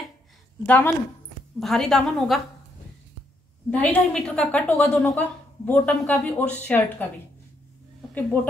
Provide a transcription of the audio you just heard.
दामन भारी दामन होगा, 2.5-2.5 मीटर का कट होगा दोनों का, बॉटम का भी और शर्ट का भी। आपके बॉटम।